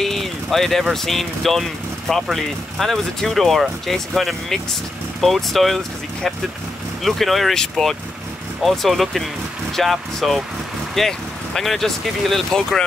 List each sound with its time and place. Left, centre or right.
0.0 s speech: centre
7.0 s speech: centre